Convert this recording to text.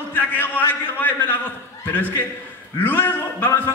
Hostia, qué guay, me la gozo. Pero es que luego va avanzando.